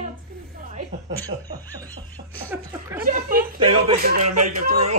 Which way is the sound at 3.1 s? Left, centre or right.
Right.